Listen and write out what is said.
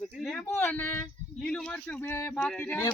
લેબુ અને લીલું મરચું બે બાકી રહ્યા.